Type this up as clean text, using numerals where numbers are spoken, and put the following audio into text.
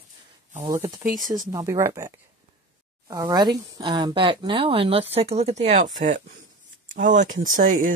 I will look at the pieces and I'll be right back. Alrighty, I'm back now and let's take a look at the outfit. All I can say